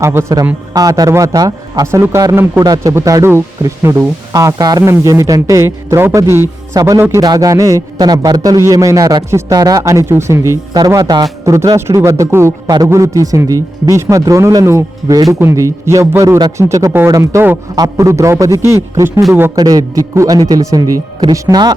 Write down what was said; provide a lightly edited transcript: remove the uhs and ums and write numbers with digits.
అవసరం. ఆ తర్వాత అసలు కారణం కూడా చెబుతాడు కృష్ణుడు. ఆ కారణం ఏమిటంటే, ద్రౌపది సభలోకి రాగానే తన భర్తలు ఏమైనా రక్షిస్తారా అని చూసింది. తర్వాత ధృతరాష్ట్రుడి వద్దకు పరుగులు తీసింది. భీష్మ ద్రోణులను వేడుకుంది. ఎవ్వరూ రక్షించకపోవడంతో అప్పుడు ద్రౌపదికి కృష్ణుడు ఒక్కడే దిక్కు అని తెలిసింది. కృష్ణ